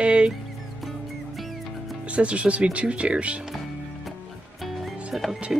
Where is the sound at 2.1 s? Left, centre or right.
Right.